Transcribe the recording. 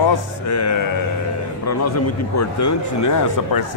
Para nós é muito importante, né, essa parceria.